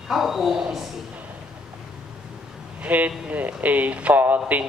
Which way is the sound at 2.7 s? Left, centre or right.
Right.